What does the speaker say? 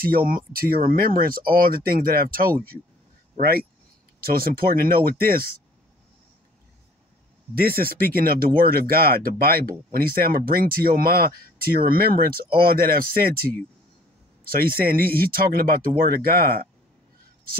To your remembrance all the things that I've told you, right? So it's important to know with this. This is speaking of the word of God, the Bible. When he said, I'm going to bring to your mind, to your remembrance, all that I've said to you. So he's saying, he's talking about the word of God.